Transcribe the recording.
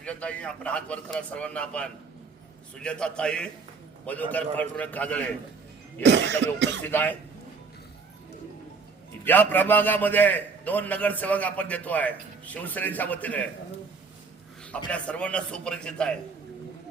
सुजाताई, आपण हात वर करा सर्वांना. आपण सुजाताताई मधुकर पांडुरंग काजळे या ठिकाणी उपस्थित आहे. ज्या प्रभागामध्ये दोन नगरसेवक आपण देतो आहे शिवसेनेच्या वतीने, आपल्या सर्वांना सुपरिचित आहे.